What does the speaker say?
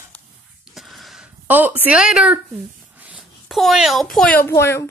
Oh, see you later. Poil, poil, poil.